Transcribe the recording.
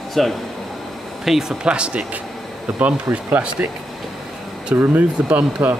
So, P for plastic. The bumper is plastic. To remove the bumper